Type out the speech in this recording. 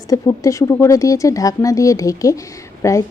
ফুটতে শুরু করে দিয়েছে। ঢাকনা দিয়ে ঢেকে প্রায়